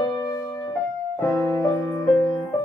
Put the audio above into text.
(no speech)